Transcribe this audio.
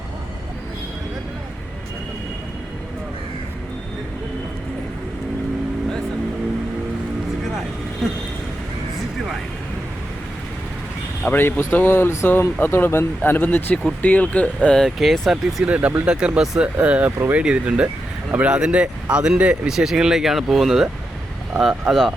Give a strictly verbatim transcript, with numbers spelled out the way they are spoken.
അപ്പോൾ ഈ പുസ്തകോത്സവത്തോട് ബന്ധ- അനുബന്ധിച്ച് കുട്ടികൾക്ക് K S R T സിയുടെ double decker bus provide ചെയ്തിട്ടുണ്ട്. അപ്പോൾ അതിന്റെ അതിന്റെ വിശേഷങ്ങളിലേക്കാണ് പോകുന്നത്. ആ, അതാ.